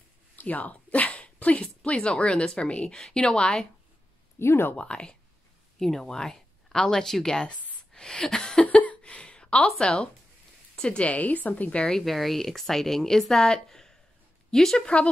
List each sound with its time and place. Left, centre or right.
0.4 s a sound: left
2.0 s a woman's voice: centre
4.4 s speech: left
4.7 s a woman's voice: centre
5.8 s speech: centre
7.9 s a sound: centre
8.6 s a sound: left
9.8 s a woman's voice: centre
12.0 s a woman's voice: centre